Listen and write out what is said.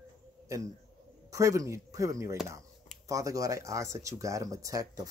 And pray with me right now. Father God, I ask that you guide and protect the